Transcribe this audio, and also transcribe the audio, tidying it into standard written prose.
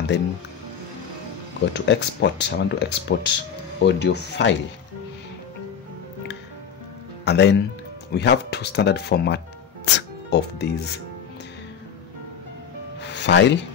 And then go to export. I want to export audio file. And then we have two standard formats of this file.